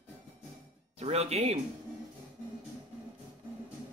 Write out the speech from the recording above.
It's a real game.